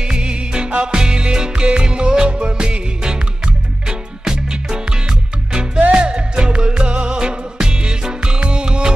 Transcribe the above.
A feeling came over me that our love is through.